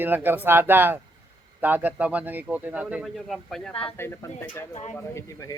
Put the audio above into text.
Ng karsada. Dagat naman ang ikutin natin. Ikaw naman yung rampa niya, pantay na pantay siya, no? Para hindi mahirap.